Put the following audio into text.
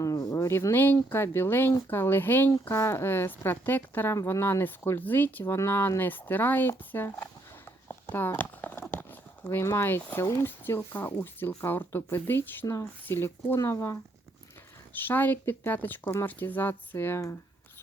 Рівненька, біленька, легенька, з протектором, вона не скользить, вона не стирається. Так, виймається устілка, устілка ортопедична, силіконова. Шарик під п'яточку, амортизація.